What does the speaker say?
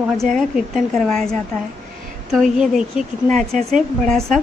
बहुत जगह कीर्तन करवाया जाता है। तो ये देखिए कितना अच्छा से बड़ा सा।